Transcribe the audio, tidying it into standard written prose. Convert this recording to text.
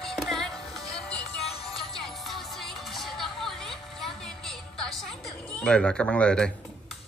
Đây là cái bản lề đây.